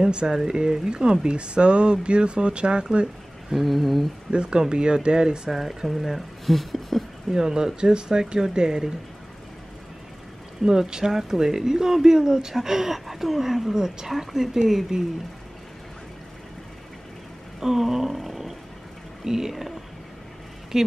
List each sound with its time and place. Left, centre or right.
0.0 s speech: right
3.5 s speech: centre
4.3 s speech: right
5.5 s speech: centre
7.2 s speech: centre
10.6 s speech: centre
17.6 s a sound: centre
19.2 s speech: centre
20.7 s speech: centre